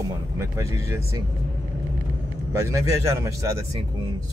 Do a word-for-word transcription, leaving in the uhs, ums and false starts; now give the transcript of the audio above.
Mano, como é que vai dirigir assim? Imagina viajar numa estrada assim com